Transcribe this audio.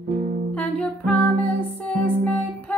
And your promises made.